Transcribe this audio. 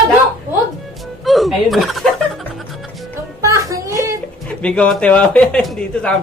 Huwag! Ayun. Ang pangit! Bigote, mamaya dito sa.